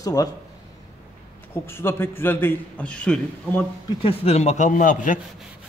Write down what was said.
Var. Kokusu da pek güzel değil, açık söyleyeyim. Ama bir test edelim bakalım ne yapacak.